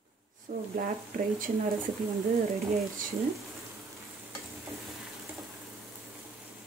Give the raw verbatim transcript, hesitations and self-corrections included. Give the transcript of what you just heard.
So black dry chana recipe வந்து ready ஆயிடுச்சு.